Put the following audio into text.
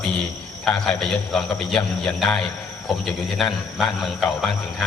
ปี ถ้าใครไปยโสธรก็ไปเยี่ยมเยียนได้ ผมจะอยู่ที่นั่นบ้านเมืองเก่าบ้านสิงห์